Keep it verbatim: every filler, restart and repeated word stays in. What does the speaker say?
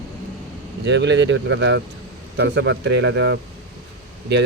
జేబులో ఏదైతే పెట్టిన కదా తులసి పత్రి లేదా.